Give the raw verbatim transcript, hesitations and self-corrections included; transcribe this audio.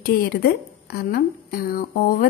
ചെയ്യരുത്, കാരണം ഓവർ.